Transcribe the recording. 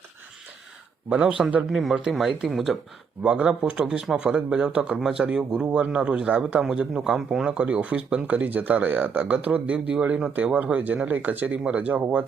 બનાવ સંદર્ભની મળતી માહિતી મુજબ, વાગરા પોસ્ટ ઓફિસમાં ફરજ બજાવતા કર્મચારીઓ ગુરુવારના રોજ રાબેતા મુજબનું કામ પૂર્ણ કરી ઓફિસ બંધ કરી જતા રહ્યા હતા. ગતરોજ દેવ દિવાળીનો તહેવાર હોય, જેને લઈ કચેરીમાં રજા હોવા.